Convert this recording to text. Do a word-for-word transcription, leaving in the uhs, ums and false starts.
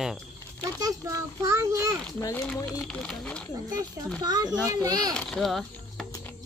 Mà đi mua ít cái nó. Sure.